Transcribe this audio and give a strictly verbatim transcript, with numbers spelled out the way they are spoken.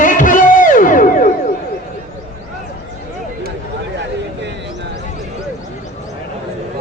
కేకలు.